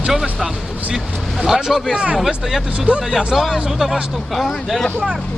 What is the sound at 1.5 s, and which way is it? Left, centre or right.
Speech, centre.